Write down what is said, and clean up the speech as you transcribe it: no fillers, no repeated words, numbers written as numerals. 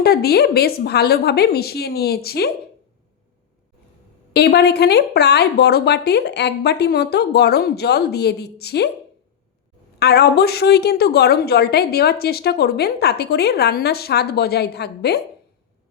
দিয়ে বেশ ভালোভাবে মিশিয়ে নিয়েছি। এবার এখানে প্রায় বড় বাটির এক বাটি মতো গরম জল দিয়ে দিচ্ছি। আর অবশ্যই কিন্তু গরম জলটাই দেওয়ার চেষ্টা করবেন, তাতে করে রান্নার স্বাদ বজায় থাকবে।